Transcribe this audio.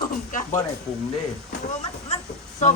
บ่ได้ปรุงเด้ โอ้มัน